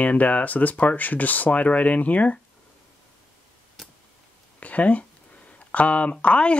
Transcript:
And so this part should just slide right in here. Okay. I